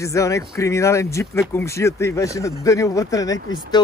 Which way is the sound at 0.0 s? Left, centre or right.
Centre.